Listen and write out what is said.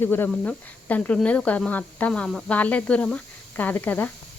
దూరం ఉన్నాం. దాంట్లో ఉన్నది ఒక మా అత్త మామ, వాళ్ళే దూరమా? కాదు కదా.